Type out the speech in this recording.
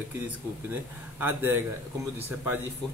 Aqui, desculpe, né? A adega, como eu disse, é para de